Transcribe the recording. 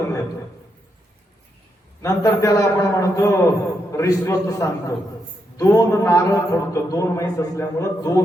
देतो. नंतर त्याला आपण म्हणतो रिश्वत सांगतो. दोन नारळ फोडतो, दोन म्हैस असल्यामुळं दोन.